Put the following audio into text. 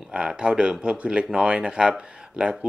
เท่าเดิมเพิ่มขึ้นเล็กน้อยนะครับ และผู้